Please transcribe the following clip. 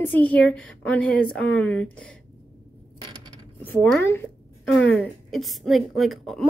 See here on his forearm, it's like.